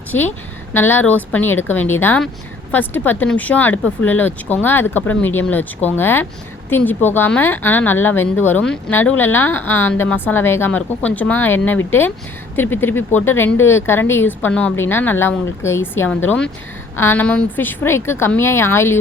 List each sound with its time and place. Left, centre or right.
0.1 s speech: centre